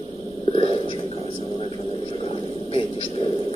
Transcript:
Čekao sam rekla ne može ga pet i špil.